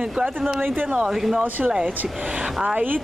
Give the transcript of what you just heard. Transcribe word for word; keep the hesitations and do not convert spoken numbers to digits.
quatro e noventa e nove no outlet. Aí.